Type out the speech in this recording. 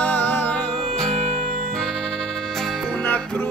Una cruz.